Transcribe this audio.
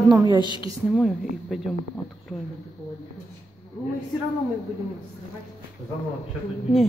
Одном ящике сниму и пойдем откроем. Ну, мы все равно мы будем срывать. Заново печатать. Не.